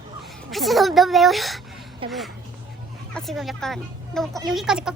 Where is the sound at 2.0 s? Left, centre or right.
Centre.